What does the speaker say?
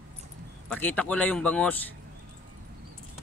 Pakita ko lang yung bangos.